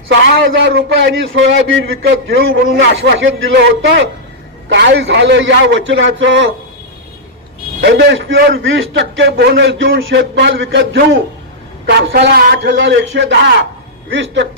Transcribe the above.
6,000 रुपयांनी सोयाबीन विकत घेऊ म्हणून आश्वासन दिलं होतं. काय झालं या वचनाचं? एमएसपीवर 20% बोनस देऊन शेतमाल विकत घेऊ. कापसाला 8,110, 20%.